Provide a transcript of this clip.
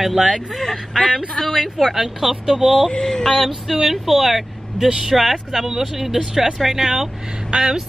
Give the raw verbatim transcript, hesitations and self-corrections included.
My legs. I am suing for uncomfortable. I am suing for distress because I'm emotionally distressed right now. I am.